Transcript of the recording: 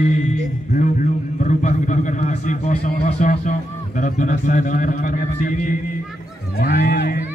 Belum berubah kedudukan, masih 0-0 antara Tunas dengan Rembang FC ini. Pemain.